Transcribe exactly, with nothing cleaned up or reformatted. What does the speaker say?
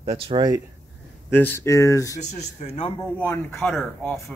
That's right. This is... This is the number one cutter off of.